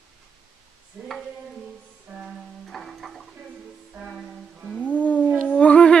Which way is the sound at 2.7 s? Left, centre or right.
Centre.